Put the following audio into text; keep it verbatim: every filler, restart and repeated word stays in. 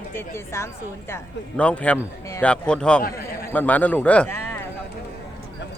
เจ็ดเจ็ดสามศูนย์จ้ะ น้องแพมจากโพนทอง มันหมานะลูกเด้อ จ้าขอบคุณ